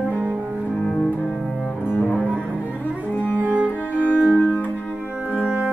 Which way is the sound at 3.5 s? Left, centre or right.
Right.